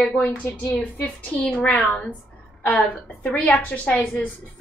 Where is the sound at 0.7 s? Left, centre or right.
Left.